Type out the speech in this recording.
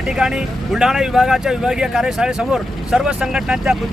ठिकाणी बुलढाणा विभागाच्या विभागीय कार्यशाळेसमोर सर्व संघटनांच्या.